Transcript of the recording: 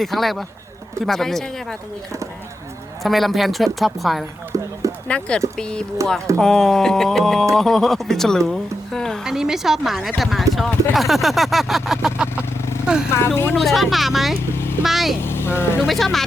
ครั้งแรกปะที่มาแบบนี้ ใช่ใช่มาตรงนี้ครั้งแรก ทำไมลำแพนชอบควายนะ นั่งเกิดปีวัว อ๋อ พี่ฉลู อันนี้ไม่ชอบหมานะแต่หมาชอบ หนูชอบหมาไหม ไม่ หนูไม่ชอบหมา